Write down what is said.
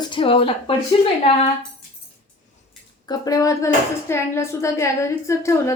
ठेवावं पडशील बेटा. कपडे वाळत घालायचं स्टँडला सुद्धा गॅलरीत जर ठेवलं.